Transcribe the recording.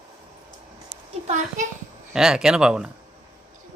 কি পারবে? হ্যাঁ, কেন পারবো না?